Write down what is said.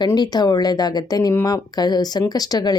ಖಂಡಿತ ಒಳ್ಳೆಯದಾಗತ್ತೆ. ನಿಮ್ಮ ಸಂಕಷ್ಟಗಳು.